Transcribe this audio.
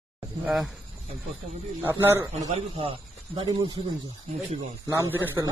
আপনার বাড়ি মুন্সিগঞ্জ। নাম জিজ্ঞেস করেন।